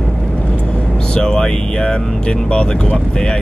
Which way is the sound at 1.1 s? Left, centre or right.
Centre.